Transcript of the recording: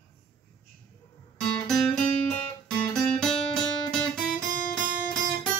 (no speech)